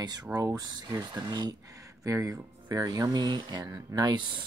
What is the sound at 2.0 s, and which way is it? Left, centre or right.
Speech, right.